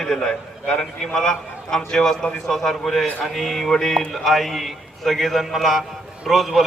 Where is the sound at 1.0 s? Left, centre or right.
Centre.